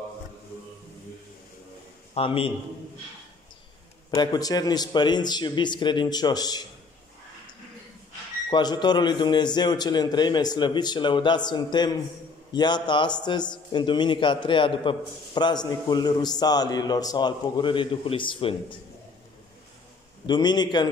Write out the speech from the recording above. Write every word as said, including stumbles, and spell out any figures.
Amin. Preacucernici părinți și iubiți credincioși, cu ajutorul lui Dumnezeu cel în treime slăvit și lăudat suntem, iată astăzi, în duminica a treia după praznicul Rusaliilor sau al pogorârii Duhului Sfânt. Duminică în